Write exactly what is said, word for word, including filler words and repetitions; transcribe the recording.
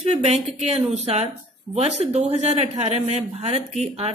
विश्व बैंक के अनुसार वर्ष दो हज़ार अठारह में भारत की।